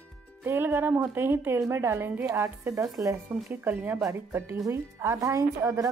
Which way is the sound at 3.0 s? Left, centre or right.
Right.